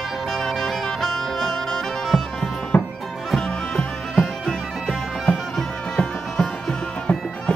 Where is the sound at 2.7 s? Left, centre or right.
Left.